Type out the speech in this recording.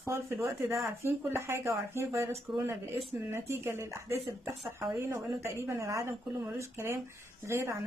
في الوقت ده عارفين كل حاجة وعارفين فيروس كورونا بالاسم، نتيجة للأحداث اللي بتحصل حوالينا، وإنه تقريبا العالم كله ملوش كلام غير عن.